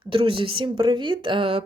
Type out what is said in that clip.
Друзі, всім привіт!